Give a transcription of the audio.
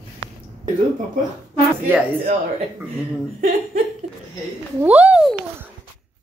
You do, Papa? Yeah, it's All right. Woo!